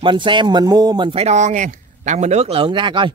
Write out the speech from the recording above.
Mình xem mình mua mình phải đo nha, đặng mình ước lượng ra coi.